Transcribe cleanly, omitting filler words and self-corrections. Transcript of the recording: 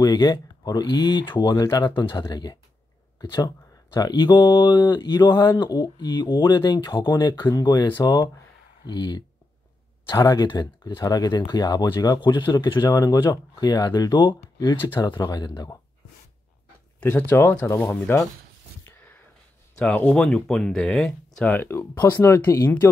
누구에게? 바로 이 조언을 따랐던 자들에게. 그쵸? 자, 이러한 이 오래된 격언의 근거에서 이 자라게 된, 그죠? 자라게 된 그의 아버지가 고집스럽게 주장하는 거죠. 그의 아들도 일찍 자러 들어가야 된다고. 되셨죠? 자, 넘어갑니다. 자, 5번, 6번인데, 자, personality 인격.